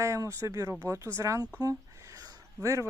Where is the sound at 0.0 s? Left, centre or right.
Right.